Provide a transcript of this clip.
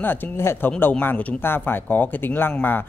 Là những hệ thống đầu màn của chúng ta phải có cái tính năng mà.